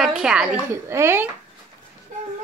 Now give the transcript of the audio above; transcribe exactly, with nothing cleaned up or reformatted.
Kærlighed, ikke?